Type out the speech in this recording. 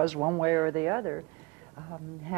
One way or the other.